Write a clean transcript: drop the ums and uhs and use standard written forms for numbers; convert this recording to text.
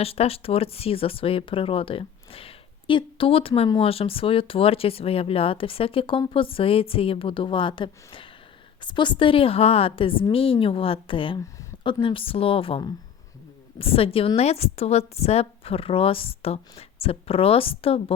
Ж теж творці за своєю природою. І тут ми можемо свою творчість виявляти, всякі композиції будувати, спостерігати, змінювати. Одним словом, садівництво – це просто.